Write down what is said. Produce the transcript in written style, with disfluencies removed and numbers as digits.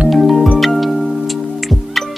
(no speech)